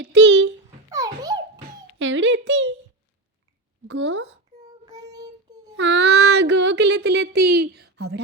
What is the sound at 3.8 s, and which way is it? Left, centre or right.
Speech, right.